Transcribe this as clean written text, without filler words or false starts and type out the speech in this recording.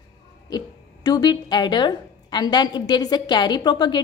It 2-bit adder, and then if there is a carry propagated.